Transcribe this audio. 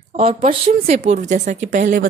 और पश्चिम से पूर्व, जैसा कि पहले।